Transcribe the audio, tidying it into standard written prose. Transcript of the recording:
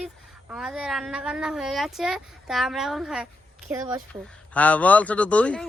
আমাদের রান্না বান্না হয়ে গেছে, তা আমরা এখন খেতে বসবো। হ্যাঁ বল ছোট তুই।